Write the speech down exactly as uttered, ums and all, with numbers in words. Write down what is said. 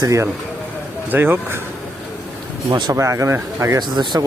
Serial. যাই হোক, সবাই আগে আগে আসার চেষ্টা।